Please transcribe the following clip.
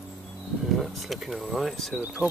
And that's looking alright. So the problem